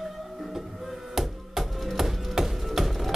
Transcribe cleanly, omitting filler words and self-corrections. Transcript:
(no speech)